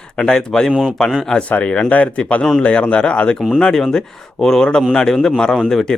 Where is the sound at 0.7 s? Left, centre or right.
Right.